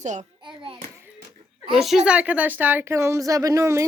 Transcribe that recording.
Evet. Görüşürüz arkadaşlar. Kanalımıza abone olmayı